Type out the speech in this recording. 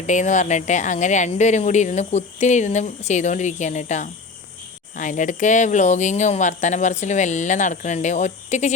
എന്ന് പറഞ്ഞിട്ട് അങ്ങനെ രണ്ടുപേരും കൂടി ഇരുന്ന് കുത്തിനിരുന്ന് ചെയ്തുകൊണ്ടിരിക്കുകയാണ് കേട്ടോ. അതിന്റെ ഇടയ്ക്ക് വ്ളോഗിങ്ങും വർത്തമാനം പറച്ചിലും എല്ലാം നടക്കുന്നുണ്ട്. ഒറ്റയ്ക്ക്.